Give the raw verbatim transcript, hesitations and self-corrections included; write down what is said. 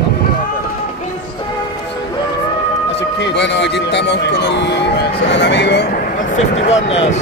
Bueno, aquí estamos con el, con el amigo. I'm fifty-one now.